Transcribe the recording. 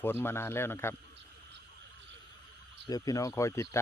ฝนมานานแล้วนะครับ เดี๋ยวพี่น้องคอยติดตาม